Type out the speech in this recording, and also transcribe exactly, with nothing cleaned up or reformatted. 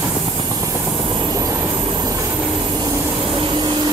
(no speech)